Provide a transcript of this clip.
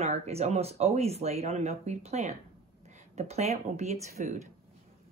Monarch is almost always laid on a milkweed plant. The plant will be its food.